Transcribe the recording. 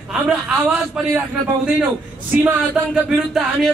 हाम्रो आवाज पनि राख्न पाउँदैनौँ। सीमा आतंक विरुद्ध हामी।